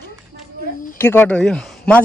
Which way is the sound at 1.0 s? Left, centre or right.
Centre.